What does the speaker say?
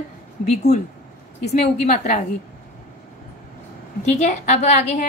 बिगुल, इसमें ऊ की मात्रा आ गई, ठीक है। अब आगे है।